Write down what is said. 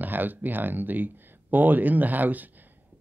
The house behind the board in the house.